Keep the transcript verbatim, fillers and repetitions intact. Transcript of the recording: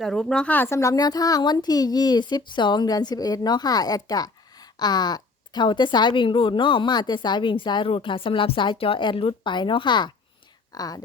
สรุปเนาะค่ะสำหรับแนวทางวันที่ ยี่สิบสอง เดือน สิบเอ็ด เนาะค่ะ แอดกะ อ่า เข้าแต่สายวิ่งรูดเนาะมาแต่สายวิ่งสายรูดค่ะสำหรับสายเจาะแอดหลุดไปเนาะค่ะ อ่า